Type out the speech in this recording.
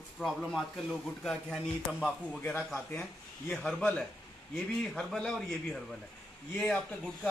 Problem, आजकल लोग गुटखा, खैनी, तंबाकू वगैरह खाते हैं, ये हर्बल है, ये भी हर्बल है और ये भी हर्बल है। ये आपका गुटखा।